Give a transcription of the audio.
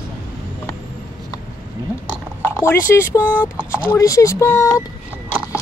What is this, Bob? What is this, Bob?